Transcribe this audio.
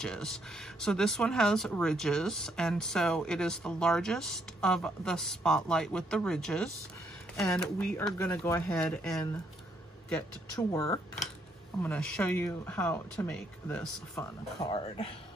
So this one has ridges, and so it is the largest of the Spotlight with the ridges. And we are going to go ahead and get to work. I'm going to show you how to make this fun card.